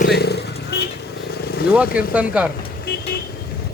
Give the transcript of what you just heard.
युवा कीर्तनकार.